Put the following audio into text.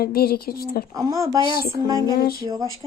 1, 2, 3, 4. Ama bayağı silmen gerekiyor. Başka